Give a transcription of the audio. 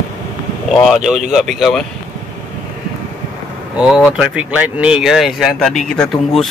Wah, jauh juga pick up eh. Oh, traffic light ni guys, yang tadi kita tunggu.